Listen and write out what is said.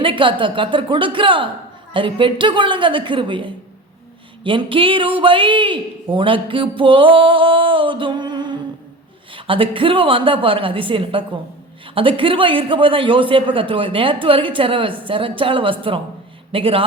இன்னைக்கு கர்த்தர் கொடுக்கிறா, அதை பெற்றுக்கொள்ளுங்க அந்த கிருபையை. என் கிருபை உனக்கு போதும். அந்த கிருபை வந்தால் பாருங்க, அதிசயம் நடக்கும். அந்த கிருபை இருக்க போய் தான் யோசேப்பு கர்த்தர் நேற்று வரைக்கும் சிறைச்சால வஸ்திரம், இன்னைக்கு.